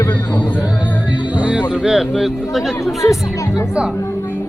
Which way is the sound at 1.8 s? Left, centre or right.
Centre.